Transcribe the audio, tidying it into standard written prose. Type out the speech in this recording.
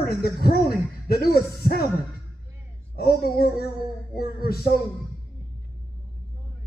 The groaning, the new assignment. Oh, but we're so.